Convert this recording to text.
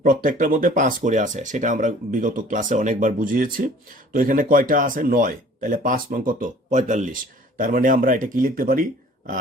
প্রত্যেকটার মধ্যে 5 করে আছে, সেটা আমরা বিগত ক্লাসে অনেকবার বুঝিয়েছি। তো এখানে কয়টা আছে? 9, তাহলে 5 নং কত? 45। তার মানে আমরা এটা কি লিখতে পারি?